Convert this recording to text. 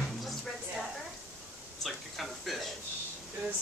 What's red snapper? It's like a kind of fish. It was.